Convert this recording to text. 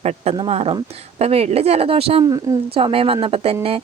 പെട്ടെന്ന് മാറും. അപ്പോൾ വീട്ടിൽ ജലദോഷം ചുമയും വന്നപ്പോൾ തന്നെ.